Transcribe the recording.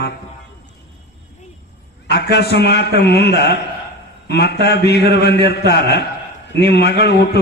ಅಕಸ್ಮಾತ್ ಮುಂದ ಮತ್ತ ಬೀಗರು ಬಂದಿರ್ತಾರ, ನಿಮ್ಮ ಮಗಳು ಊಟ.